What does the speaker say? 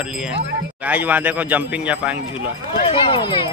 लिए हैं। गाइस वहाँ देखो जंपिंग जापांग झूला।